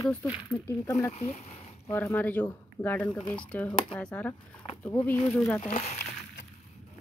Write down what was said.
दोस्तों मिट्टी भी कम लगती है और हमारे जो गार्डन का वेस्ट होता है सारा, तो वो भी यूज़ हो जाता है।